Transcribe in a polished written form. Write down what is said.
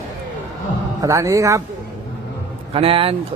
ขณะนี้ครับ คะแนน